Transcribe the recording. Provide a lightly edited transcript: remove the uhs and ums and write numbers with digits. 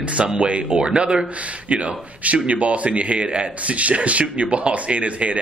In some way or another, you know, shooting your boss in your head at shooting your boss in his head.